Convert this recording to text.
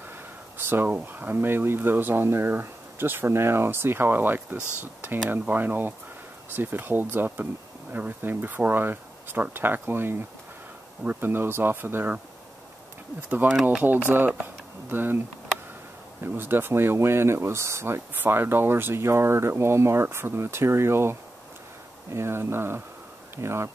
So I may leave those on there just for now and see how I like this tan vinyl, see if it holds up and everything before I start tackling ripping those off of there. If the vinyl holds up, then it was definitely a win. It was like $5 a yard at Walmart for the material, and you know, I